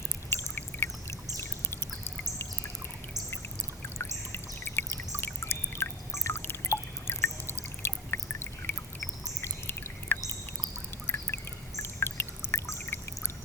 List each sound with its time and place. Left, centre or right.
0.3 s pour: left
3.9 s bird: left
5.4 s drip: left
9.4 s a sound: left
11.3 s pour: left